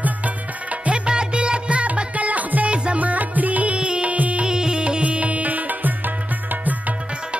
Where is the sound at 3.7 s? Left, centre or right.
Right.